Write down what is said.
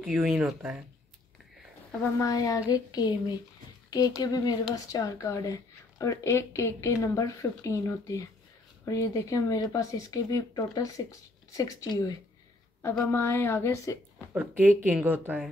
Queen होता है। अब हम आए आगे के में। के के भी मेरे पास 4 कार्ड हैं और एक के के नंबर 15 होते हैं। और ये देखें मेरे पास इसके भी टोटल 60 हुए। अब हम आए आगे से और के किंग होता है।